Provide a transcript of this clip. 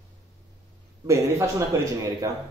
Bene, vi faccio una query generica.